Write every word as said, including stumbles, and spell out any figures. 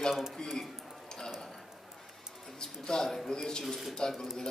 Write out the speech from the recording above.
Siamo qui a, a disputare, a goderci lo spettacolo della